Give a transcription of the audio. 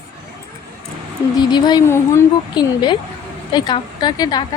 দিদিভাই মোহনভোগ কিনবে, তাই কাকুটাকে ডাকা।